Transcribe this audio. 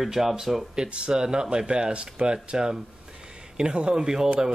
Job, so it's not my best, but you know, lo and behold, I was